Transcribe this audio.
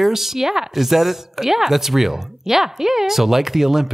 Yeah. Is that it? Yeah. That's real. Yeah. So like the Olympics.